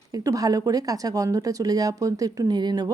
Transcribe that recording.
একটু ভালো করে কাঁচা গন্ধটা চলে যাওয়া পর্যন্ত একটু নেড়ে নেব।